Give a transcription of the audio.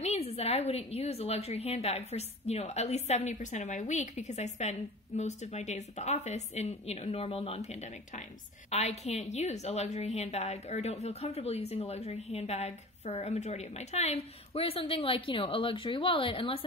Means is that I wouldn't use a luxury handbag for, you know, at least 70% of my week because I spend most of my days at the office in, you know, normal non-pandemic times. I can't use a luxury handbag or don't feel comfortable using a luxury handbag for a majority of my time, whereas something like, you know, a luxury wallet, unless